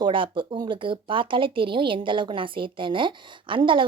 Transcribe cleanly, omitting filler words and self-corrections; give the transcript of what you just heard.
சோடாப்பு உங்களுக்கு பார்த்தாலே தெரியும் எந்த அளவுக்கு நான் சேர்த்தேன்னு. அந்த அளவுக்கு.